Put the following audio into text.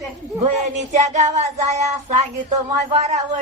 बहिणीच्या गावा जाया सांगितो माय बारा.